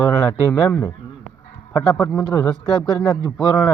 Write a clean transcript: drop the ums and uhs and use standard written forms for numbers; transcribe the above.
પોરણા team એમ ને? ફટાફટ મિત્રો સબસ્ક્રાઇબ કરી નાખજો પોરણા.